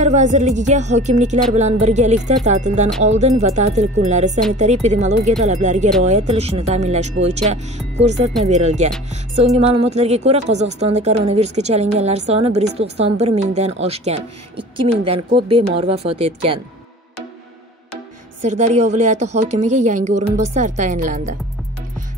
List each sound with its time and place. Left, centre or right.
0.0 s speech: right
18.4 s speech: right